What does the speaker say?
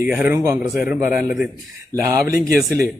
ലീഗുകാരോടും കോൺഗ്രസ്സുകാരോടും പറയാനുള്ളത്, ലാവ്ലിൻ കേസിൽ